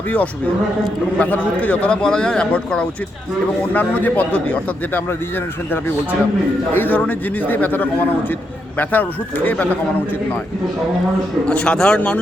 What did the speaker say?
অসুবিধা এবং ব্যথার ওষুধকে যতটা বলা যায় অ্যাভয়েড করা উচিত এবং অন্যান্য যে পদ্ধতি, অর্থাৎ যেটা আমরা রিজেনারেশন থেরাপি বলছিলাম, এই ধরনের জিনিস দিয়ে ব্যথাটা কমানো উচিত। ব্যথার ওষুধ খেয়ে ব্যথা কমানো উচিত নয়। আর সাধারণ মানুষ।